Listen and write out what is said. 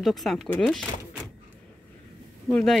90 kuruş. Burada